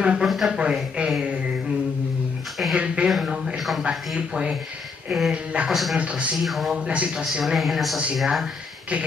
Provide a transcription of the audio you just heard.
Me aporta, pues, es el vernos, el compartir, pues, las cosas de nuestros hijos, las situaciones en la sociedad que